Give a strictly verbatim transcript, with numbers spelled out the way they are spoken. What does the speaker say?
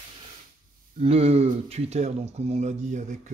Le tweeter, donc comme on l'a dit, avec